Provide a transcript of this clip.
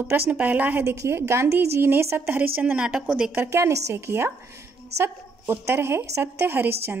प्रश्न पहला है, देखिए, गांधी जी ने सत्य हरिश्चंद्र नाटक को देखकर क्या निश्चय किया? सत्य उत्तर है सत्य हरिश्चंद्र।